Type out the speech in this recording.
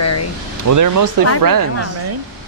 Well, they're mostly friends.